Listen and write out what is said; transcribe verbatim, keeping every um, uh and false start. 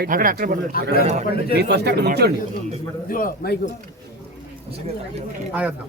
అక్కడ అక్కడ మీరు ఫస్ట్ అక్కడ నుంచోండి. మైకు.